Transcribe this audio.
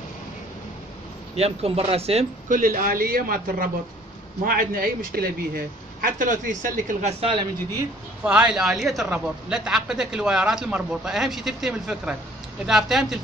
يمكم بالرسم كل الآلية مالت الربط، ما عندنا أي مشكلة بيها. حتى لو تريد تسلك الغسالة من جديد فهاي الآلية الربط، لا تعقدك الوايرات المربوطة، أهم شيء تفتهم الفكرة. إذا افتهمت.